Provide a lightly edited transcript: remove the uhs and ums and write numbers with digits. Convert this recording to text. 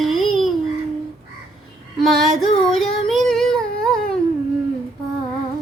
മധുരമിന്നും.